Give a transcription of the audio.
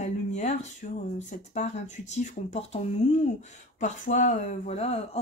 La lumière sur cette part intuitive qu'on porte en nous, parfois voilà,